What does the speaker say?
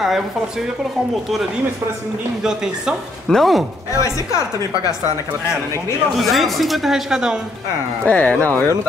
Ah, eu vou falar pra você, eu ia colocar um motor ali, mas parece que ninguém me deu atenção. Não? É, vai ser caro também pra gastar naquela piscina, né? Que nem 250 reais de cada um. Ah, é, não, eu não.